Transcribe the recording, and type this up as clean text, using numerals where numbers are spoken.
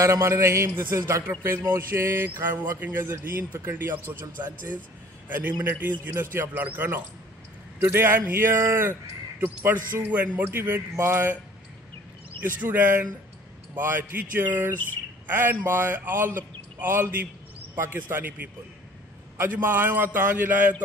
Rahim. This is Dr. Faiz Mohammed Shaikh. I am working as a Dean, Faculty of Social Sciences and Humanities, University of Larkana. Today I am here to pursue and motivate my student, my teachers and my all the Pakistani people. اڄ مان آيو آهيان توهان جي لاء.